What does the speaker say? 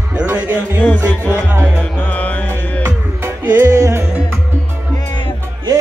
Reggae music for I and I. Yeah.